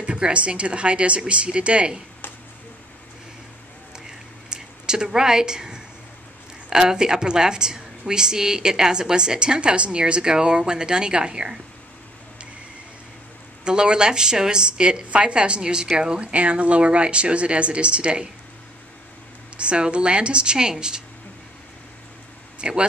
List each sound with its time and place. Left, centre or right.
0.0 s a woman's voice: right
4.5 s a woman's voice: centre
13.7 s a woman's voice: right
19.5 s a woman's voice: right
22.6 s speech: right